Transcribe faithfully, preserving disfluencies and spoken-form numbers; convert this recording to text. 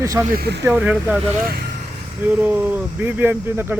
ಸ್ವಾಮಿ ಕುಟ್ಟಿ ಅವರು ಹೇಳ್ತಾ ಇದ್ದಾರೆ, ಇವರು B B M ಪಿಯಿಂದ.